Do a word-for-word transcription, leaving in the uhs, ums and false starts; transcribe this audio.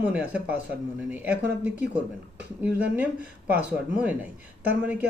মনে আছে, পাসওয়ার্ড মনে নেই। এখন আপনি কি করবেন? User name password মনে নাই, তার মানে কি?